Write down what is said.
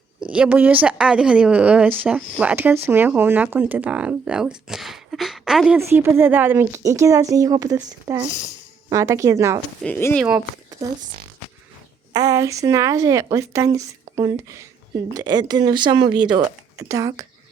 Я боюся Едгарів, бо Едгар — це моя головна контра. Едгар з гіперзарядом, який зараз його просте. А, так я знав. Він його просто. Ех, це наші останні секунди. Ти не в самому відео. Так.